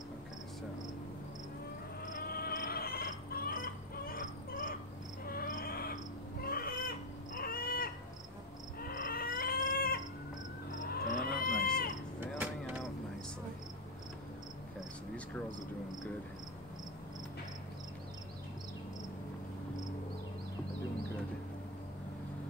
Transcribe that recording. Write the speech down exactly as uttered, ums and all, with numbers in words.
Okay, so filling out nicely, filling out nicely. Okay, so these girls are doing good. They're doing good.